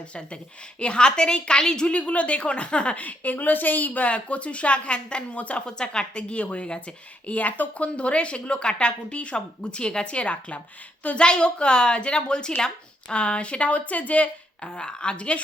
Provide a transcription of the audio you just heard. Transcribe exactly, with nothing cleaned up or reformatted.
Lifestyle থেকে। এই হাতের এই কালি ঝুলিগুলো দেখো না, এগুলো সেই কচু শাক হ্যান ত্যান মোচা ফোচা কাটতে গিয়ে হয়ে গেছে। এই এতক্ষণ ধরে সেগুলো কাটাকুটি সব গুছিয়ে গাছিয়ে রাখলাম। তো যাই হোক, যেটা বলছিলাম সেটা হচ্ছে যে আজকে।